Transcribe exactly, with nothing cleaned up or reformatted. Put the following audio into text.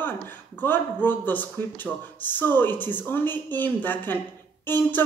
God wrote the scripture, so it is only Him that can interpret.